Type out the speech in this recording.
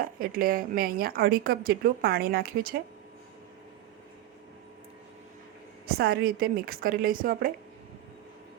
એટલે મેં અહીંયા 2.5 કપ જેટલું પાણી નાખ્યું છે. સારી રીતે મિક્સ કરી લઈશું આપણે.